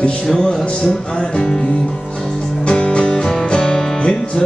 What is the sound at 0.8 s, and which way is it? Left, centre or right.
Music, centre.